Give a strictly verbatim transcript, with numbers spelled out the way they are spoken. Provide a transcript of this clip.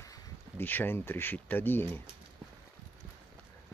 di centri cittadini.